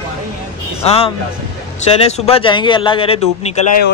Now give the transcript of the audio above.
हाँ चले सुबह जाएंगे, अल्लाह करे धूप निकल आए। और।